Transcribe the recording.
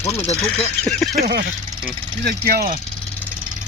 คนมันจะทุกข์เถอะ นี่จะเกี่ยวอ่ะ